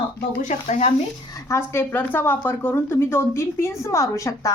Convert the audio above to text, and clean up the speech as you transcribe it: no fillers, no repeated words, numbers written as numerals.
बघू शकता, ह्या मी हा स्टेपलरचा वापर करून तुम्ही 2-3 पिन्स मारू शकता.